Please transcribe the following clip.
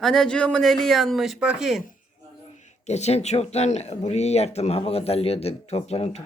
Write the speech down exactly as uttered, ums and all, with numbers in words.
Anacığımın eli yanmış bakın. Geçen çoktan burayı yaktım. Hava kadarlıyordu. Topların.